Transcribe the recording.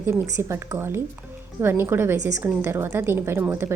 Mixie పట్టుకోవాలి. ఇవన్నీ కూడా వేసేసుకున్న తర్వాత దీనిపైన మూత.